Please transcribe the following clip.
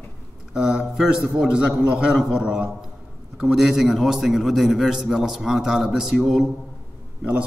First of all, Jazakumullah khairan for accommodating and hosting Al-Huda University. May Allah subhanahu wa ta'ala bless you all. May Allah.